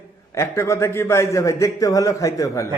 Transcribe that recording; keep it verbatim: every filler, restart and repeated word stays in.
একটা কথা কি ভাই, যে ভাই দেখতে ভালো খাইতে ভালো।